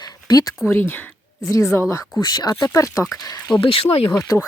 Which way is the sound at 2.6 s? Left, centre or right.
Left.